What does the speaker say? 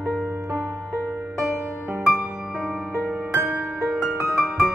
(no speech)